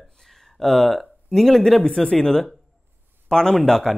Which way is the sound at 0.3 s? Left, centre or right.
Centre.